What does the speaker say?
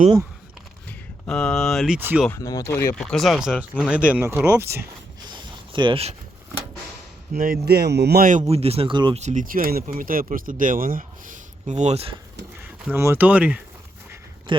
Литьё на моторі я показав, зараз ми знайдемо на коробці. Теж. Знайдемо. Має бути десь на коробці литьё, я не пам'ятаю просто, де воно. Вот. На моторі.